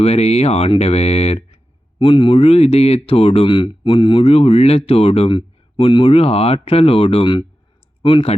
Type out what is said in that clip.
ஒருவரே ஆண்டவர். உன் முழு இதயத்தோடும் உன் முழு உள்ளத்தோடும் உன் முழு ஆற்றலோடும் உன்.